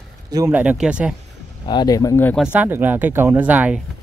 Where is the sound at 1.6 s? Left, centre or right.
Centre.